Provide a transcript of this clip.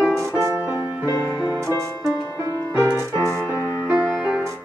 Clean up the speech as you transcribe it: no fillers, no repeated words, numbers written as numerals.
(no speech)